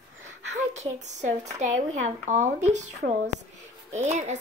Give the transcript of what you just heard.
Hi kids, so today we have all these trolls and a